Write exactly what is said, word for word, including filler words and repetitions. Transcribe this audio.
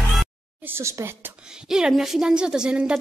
Che sospetto. Ieri la mia fidanzata se n'è andata.